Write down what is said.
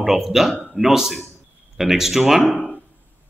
Of the nozzle. The next one.